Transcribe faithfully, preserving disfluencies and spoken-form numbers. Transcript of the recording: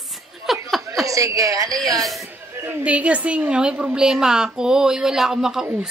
Sige, ano yun? Hindi kasi nga may problema ako. Eh, wala akong makausap.